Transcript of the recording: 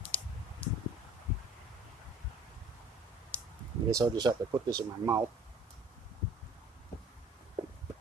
I guess I'll just have to put this in my mouth.